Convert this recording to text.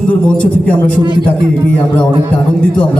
সুন্দর মঞ্চ থেকে আমরা সত্যি তাকে পেয়ে আমরা অনেকটা আনন্দিত। আমরা।